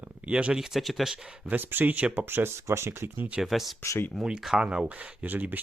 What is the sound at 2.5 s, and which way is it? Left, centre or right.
Speech, right.